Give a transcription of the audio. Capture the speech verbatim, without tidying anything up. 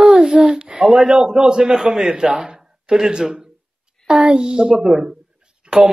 O, Zot. Allah i la knaqe me komenta. Të lexu. Ai. Të po thojnë? Ka.